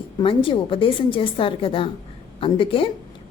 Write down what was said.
మంచి ఉపదేశం చేస్తారు కదా. అందుకే.